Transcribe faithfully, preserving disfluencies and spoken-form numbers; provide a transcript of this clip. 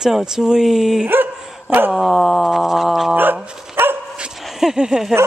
So sweet. Aww.